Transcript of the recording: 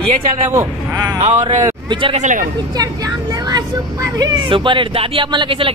ये चल रहा है वो। हाँ। और पिक्चर कैसे लगा? पिक्चर जानलेवा, super hit. Super hit. दादी, आप मन ला कैसे लगे?